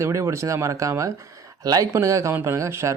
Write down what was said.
இந்த வீடியோ பிடிச்சிருந்தா மறக்காமல் லைக் பண்ணுங்கள், கமெண்ட் பண்ணுங்கள், ஷேர்.